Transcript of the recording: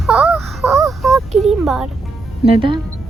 Ha ha ha, güleyim bari. Neden?